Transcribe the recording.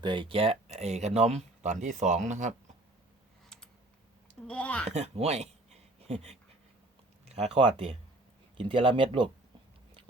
เตยแกะไอ้ขนมตอนที่สองนะครับ ง่วย ขาข้อตี กินเทียละเม็ดลูก